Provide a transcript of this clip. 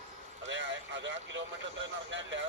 അതെ, അത് ആ കിലോമീറ്റർ എത്രയെന്ന് അറിഞ്ഞാൽ.